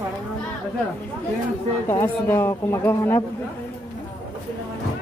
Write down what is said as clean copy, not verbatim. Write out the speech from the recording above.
Taas daw ako maghahanap.